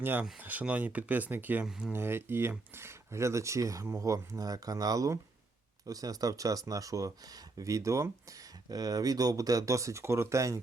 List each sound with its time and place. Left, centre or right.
0.0 s speech: right
5.8 s speech: right
7.6 s speech: right
8.7 s speech: right